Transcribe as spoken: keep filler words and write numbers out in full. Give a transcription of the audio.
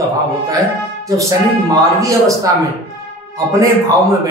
भाव होता है। जब शनि मार्गी अवस्था में अपने भाव में।